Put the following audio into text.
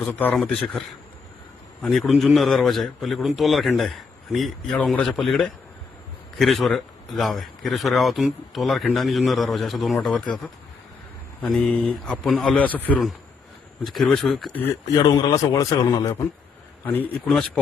तारामती शिखर आणि इकडून जुन्नर दरवाजा आहे, पलीकडून तोलारखिंड आहे आणि या डोंगराच्या पलीकडे खिरेश्वर गाव आहे. खिरेश्वर गावातून तोलारखिंड आणि जुन्नर दरवाजा अशा दोन वाटावरती जातात. आणि आपण आलोय असं फिरून, म्हणजे खिरेश्वर या डोंगराला असं वळसा घालून आलोय आपण आणि इकडून अशी.